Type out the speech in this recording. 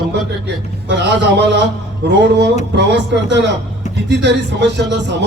100%. पण आज आम्हाला रोडवर प्रवास करताना कितीतरी समस्यांना सामोरं.